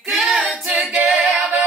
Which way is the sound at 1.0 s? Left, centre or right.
Centre.